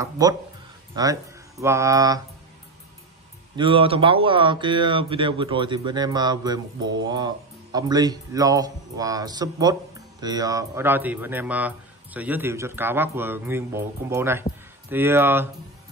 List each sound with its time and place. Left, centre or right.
0.0 s speech: centre
3.5 s speech: centre